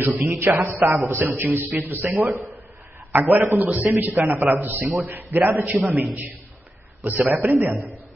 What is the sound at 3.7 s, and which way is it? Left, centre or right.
Speech, right.